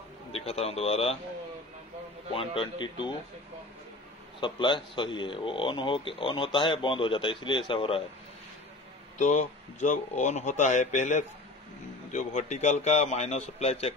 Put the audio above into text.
दिखाता हूँ दोबारा, 122 सप्लाई सही है, वो ऑन होता है, बंद हो जाता है, इसलिए ऐसा हो रहा है। तो जब ऑन होता है पहले जो वर्टिकल का minus supply check.